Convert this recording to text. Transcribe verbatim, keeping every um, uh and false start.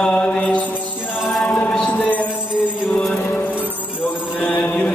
യേശുമിശിഹായുടെ വിശുദ്ധ ഏവങ്കേലിയോൻ ലോകത്തിന്.